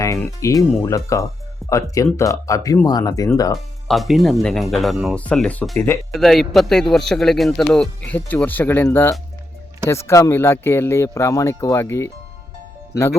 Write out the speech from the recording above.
ಈ ಮೂಲಕ ಅತ್ಯಂತ ಅಭಿಮಾನದಿಂದ ಅಭಿನಂದನೆಗಳನ್ನು ಸಲ್ಲಿಸುತ್ತಿದೆ. ಕಳೆದ 25 ವರ್ಷಗಳಿಗಿಂತಲೂ ಹೆಚ್ಚು ವರ್ಷಗಳಿಂದ ಹೆಸ್ಕಾಂ ಇಲಾಖೆಯಲ್ಲಿ ಪ್ರಾಮಾಣಿಕವಾಗಿ ನಗು.